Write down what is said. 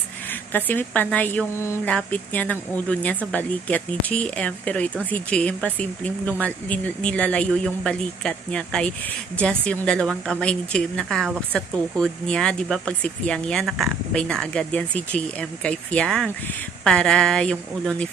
Kasi may panay yung lapit niya ng ulo niya sa balikat ni GM. Pero itong si GM pasimpleng nilalayo yung balikat niya kay Just, yung dalawang kamay ni GM nakahawak sa tuhod niya. 'Di ba pag si Fyang yan, nakaakbay na agad yan si GM kay Fyang para yung ulo ni